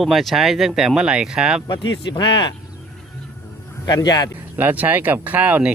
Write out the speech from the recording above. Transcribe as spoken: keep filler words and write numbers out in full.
มาใช้ตั้งแต่เมื่อไหร่ครับ วันที่ สิบห้า กันยา เราใช้กับข้าวเนี่ย